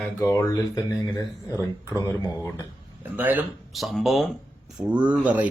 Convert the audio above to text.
ഗോൾഡിൽ തന്നെ ഇങ്ങനെ ഇറക്കണമെന്നൊരു മോഹമുണ്ട്. എന്തായാലും സംഭവം ഫുൾ വെറൈറ്റി.